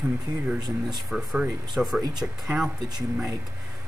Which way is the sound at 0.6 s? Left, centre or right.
Right.